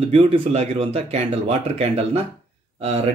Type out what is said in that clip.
Beautiful ಆಗಿರುವಂಥ candle, water ಕ್ಯಾಂಡಲ್ನ.